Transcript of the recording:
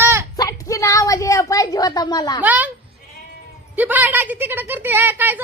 चटकीन आवाज यायला पाहिजे होता मला. मग ती बायडाची तिकडे करते, काय.